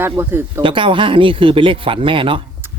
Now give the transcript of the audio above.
ตัดบ่ถือโต แล้ว95นี่คือเป็นเลขฝันแม่เนาะ